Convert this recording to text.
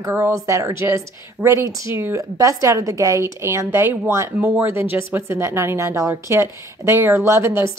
Girls that are just ready to bust out of the gate and they want more than just what's in that $99 kit. They are loving those.